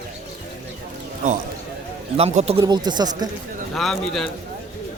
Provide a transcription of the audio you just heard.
ও, দাম কত করে বলতেছে আজকে? দাম এটার।